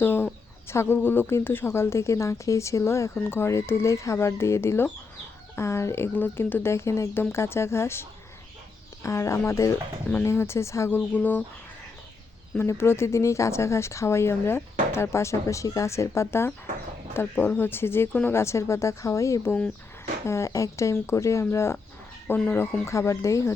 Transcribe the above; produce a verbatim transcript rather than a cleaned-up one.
তো ছাগলগুলো কিন্তু সকাল থেকে না খেয়েছিল, এখন ঘরে তুলে খাবার দিয়ে দিল। আর এগুলো কিন্তু দেখেন একদম কাঁচা ঘাস। আর আমাদের মানে হচ্ছে ছাগলগুলো মানে প্রতিদিনই কাঁচা ঘাস খাওয়াই আমরা, তার পাশাপাশি গাছের পাতা, তারপর হচ্ছে যে কোনো গাছের পাতা খাওয়াই এবং এক টাইম করে আমরা অন্যরকম খাবার দেই।